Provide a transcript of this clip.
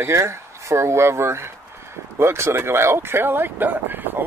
Here for whoever looks, so they go like, okay, I like that. I